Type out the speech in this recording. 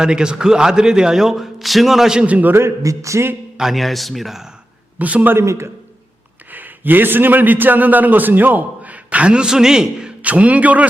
하나님께서 그 아들에 대하여 증언하신 증거를 믿지 아니하였습니다. 무슨 말입니까? 예수님을 믿지 않는다는 것은요, 단순히 종교를